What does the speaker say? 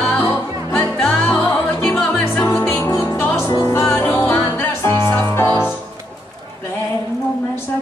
Πετάω κι είπα μέσα μου τι κουτός που θα είναι ο άντρας της αυτός. Μπαίνω μέσα.